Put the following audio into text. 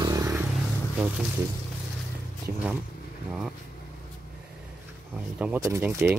Cho chú anh chị chiêm ngắm. Đó. Rồi, trong quá trình vận chuyển.